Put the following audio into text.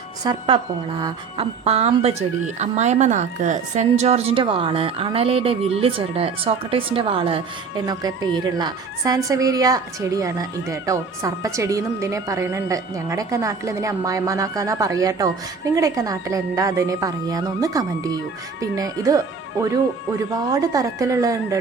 സർപ്പപ്പോള, പാമ്പ് ചെടി, അമ്മായിമ്മ നാക്ക്, സെൻറ്റ് ജോർജിന്റെ വാള്, അണലയുടെ വില്ല് ചരട്, സോക്രട്ടീസിന്റെ വാള് എന്നൊക്കെ പേരുള്ള സാൻസവേരിയ ചെടിയാണ് ഇത് കേട്ടോ. സർപ്പച്ചെടിയെന്നും ഇതിനെ പറയുന്നുണ്ട്. ഞങ്ങളുടെയൊക്കെ നാട്ടിൽ ഇതിനെ അമ്മായിമ്മ നാക്കാന്നാ പറയുക കേട്ടോ. നിങ്ങളുടെയൊക്കെ നാട്ടിൽ എന്താ അതിനെ പറയുകയെന്നൊന്ന് കമൻറ്റ് ചെയ്യൂ. പിന്നെ ഇത് ഒരുപാട് തരത്തിലുള്ളതുണ്ട്.